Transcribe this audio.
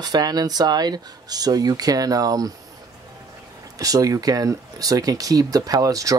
Fan inside, so you can keep the pellets dry.